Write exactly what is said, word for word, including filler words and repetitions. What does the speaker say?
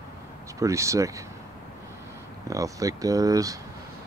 It's pretty sick. How thick that is.